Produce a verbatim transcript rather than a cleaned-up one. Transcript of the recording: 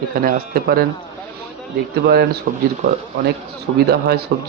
এখানে আসতে পারেন, দেখতে পারেন সবজির অনেক সুবিধা হয় সবজি।